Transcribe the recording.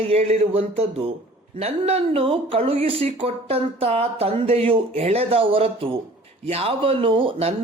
ಹೇಳಿರುವಂಥದ್ದು, ನನ್ನನ್ನು ಕಳುಹಿಸಿಕೊಟ್ಟಂತ ತಂದೆಯು ಎಳೆದ ಹೊರತು ಯಾವನು ನನ್ನ.